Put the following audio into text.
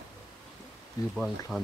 Hi ban thlan.